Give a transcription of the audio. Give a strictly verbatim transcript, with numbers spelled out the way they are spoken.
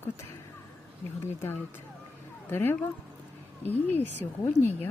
От виглядають дерева. І сьогодні я